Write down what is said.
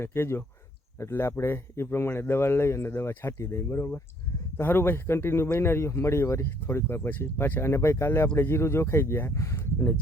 કહેજો, એટલે આપણે એ પ્રમાણે દવા લઈ અને દવા છાંટી દઈએ, બરાબર. તો સારું ભાઈ, કન્ટિન્યુ બન્યા રહ્યો, મળીએ વળી થોડીક વાર પછી પાછા. અને ભાઈ, કાલે આપણે જીરું જોખાઈ ગયા અને.